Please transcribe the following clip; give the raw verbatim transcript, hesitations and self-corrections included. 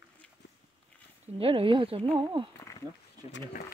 Nhớ được giờ cho nó.